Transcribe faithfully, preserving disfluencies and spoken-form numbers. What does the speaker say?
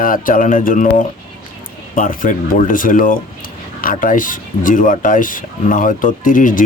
চালানোর জন্য perfect voltage হলো আঠাইশ জিরো আঠাইশ, না হয়তো তিরিশ।